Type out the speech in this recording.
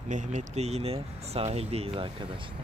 Mehmet'le yine sahildeyiz arkadaşlar.